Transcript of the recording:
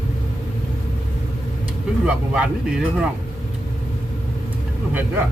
พริกหยวกหวานนี่ดีเลยพี่น้อง เผ็ดด้วย